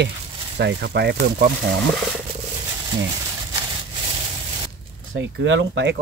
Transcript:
ใส่เข้าไปเพิ่มความหอม นี่ ใส่เกลือลงไป